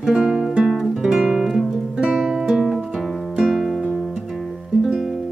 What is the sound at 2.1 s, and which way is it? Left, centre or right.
Music, centre.